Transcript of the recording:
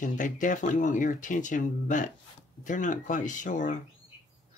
They definitely want your attention, but they're not quite sure.